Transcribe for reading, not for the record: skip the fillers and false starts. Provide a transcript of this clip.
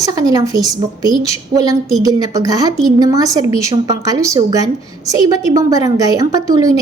Sa kanilang Facebook page, walang tigil na paghahatid ng mga serbisyong pangkalusugan sa iba't ibang barangay ang patuloy na